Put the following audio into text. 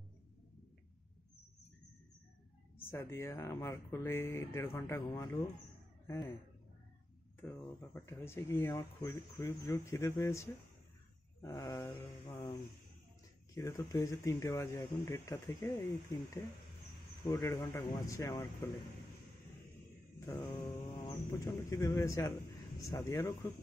সাদিয়া আমার কোলে 1.5 ঘন্টা ঘুমালো। হ্যাঁ, তো ব্যাপারটা হয়েছে কি, আমার খুবই খুবই জোর খিদে পেয়েছে। আর খিদে তো পেয়েছে, 3টে বাজে এখন, 1:30 থেকে এই 3টে, পুরো 1.5 ঘন্টা ঘুমাচ্ছে আমার কোলে। তো আমার প্রচণ্ড খিদে পেয়েছে, আর সাদিয়ারও খুব।